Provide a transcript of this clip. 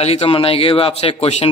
दिवाली तो मनाई गई। आपसे एक क्वेश्चन।